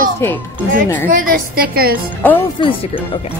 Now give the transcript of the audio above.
Tape. What's in there? For the stickers. Oh, for the sticker. Okay.